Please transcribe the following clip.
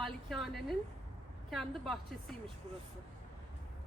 Malikanenin kendi bahçesiymiş burası.